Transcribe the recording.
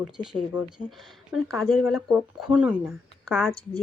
করছে সেই করছে, মানে কাজের বেলা কখনোই না। কাজ।